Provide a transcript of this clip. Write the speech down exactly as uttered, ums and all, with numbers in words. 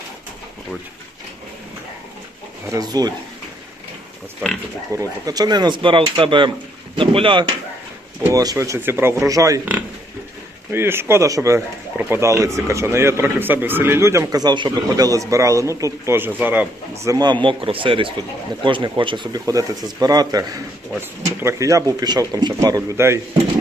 Руть. Гризуть. Ось так цю кукурудзу. Качани назбирав себе на полях, бо швидше зібрав врожай. Ну і шкода, щоб пропадали ці качани. Я трохи в себе в селі людям казав, щоб ходили, збирали. Ну тут теж зараз зима, мокро, сирість, тут не кожен хоче собі ходити це збирати. Ось тут трохи я був пішов, там ще пару людей.